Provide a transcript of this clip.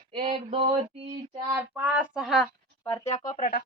एक, दोन, तीन, चार, पाच, सहा. पर त्या कोपऱ्यात टाक.